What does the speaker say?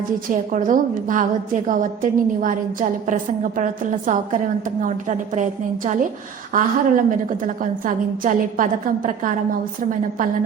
చేయకూడదు. భావోద్వేగ ఒత్తిడిని నివారించాలి. ప్రసంగ ప్రవర్తనలో సౌకర్యవంతంగా ఉండటానికి ప్రయత్నించాలి. ఆహారంలో మెరుగుదల కొనసాగించాలి. పథకం ప్రకారం అవసరమైన పనులను.